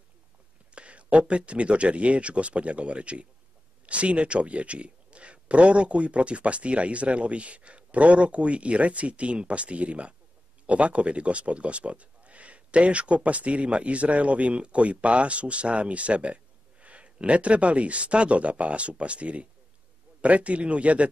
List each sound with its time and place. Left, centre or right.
0.7 s speech: right